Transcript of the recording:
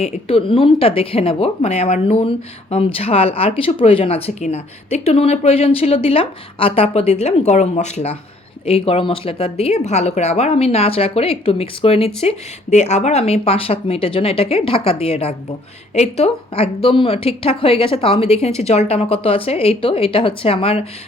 একটু নুনটা দেখে নেব, মানে আমার নুন ঝাল আর কিছু প্রয়োজন আছে কি না। তো একটু নুনের প্রয়োজন ছিল, দিলাম। আর তারপর দিয়ে দিলাম গরম মশলা। এই গরম মশলাটা দিয়ে ভালো করে আবার আমি নাড়াচাড়া করে একটু মিক্স করে নিচ্ছি। দিয়ে আবার আমি 5-7 মিনিটের জন্য এটাকে ঢাকা দিয়ে রাখবো। এই তো একদম ঠিকঠাক হয়ে গেছে। তাও আমি দেখে নিচ্ছি জলটা আমার কত আছে। এই তো এটা হচ্ছে আমার।